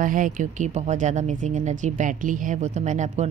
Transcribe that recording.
है क्योंकि बहुत ज़्यादा अमेजिंग एनर्जी बैटली है, वो तो मैंने आपको।